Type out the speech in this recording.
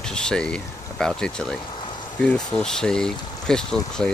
To see about Italy. Beautiful sea, crystal clear.